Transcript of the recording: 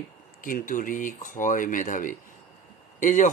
কিন্তু রিক হয় মেধাবী। এই যে।